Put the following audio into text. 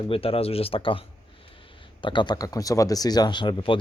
Jakby teraz już jest taka końcowa decyzja, żeby podjąć.